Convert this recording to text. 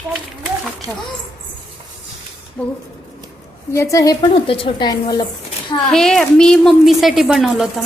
अच्छा, बघू. याचं हे पण होतं छोटं एनवलप. हे मी मम्मीसाठी बनवलं होतं.